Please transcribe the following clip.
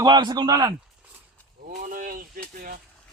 Wag sa kong dalan. Oo, ano yung pipi ha?